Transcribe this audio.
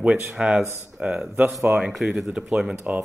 Which has thus far included the deployment of